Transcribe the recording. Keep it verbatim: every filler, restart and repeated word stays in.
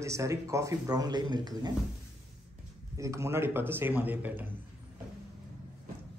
Sorry coffee ப்ரௌன்லேயும் இருக்குதுங்க. இதுக்கு முன்னாடி பார்த்து சேம் அதே பேட்டர்ன்.